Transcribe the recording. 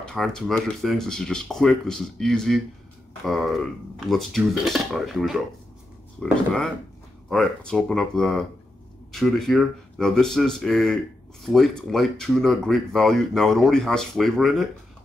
Time to measure things. This is just quick. This is easy. Let's do this. All right, here we go. So there's that. All right, let's open up the tuna here. Now this is a flaked light tuna, great value. Now it already has flavor in it.